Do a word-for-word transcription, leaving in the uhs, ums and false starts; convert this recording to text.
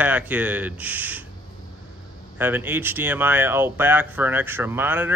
Package. Have an H D M I out back for an extra monitor.